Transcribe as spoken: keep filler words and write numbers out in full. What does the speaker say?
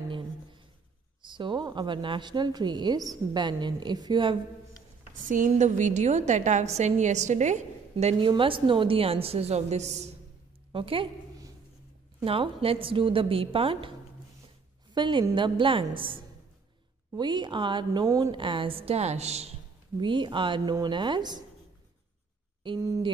Banyan. So our national tree is banyan. If you have seen the video that I have sent yesterday, then you must know the answers of this. Okay. Now let's do the B part. Fill in the blanks. We are known as dash. We are known as Indian.